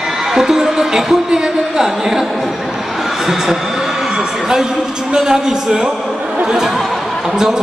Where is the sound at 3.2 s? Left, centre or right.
Centre.